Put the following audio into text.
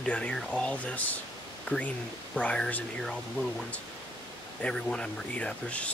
Down here, all this green briars in here, all the little ones, every one of them are eat up. There's just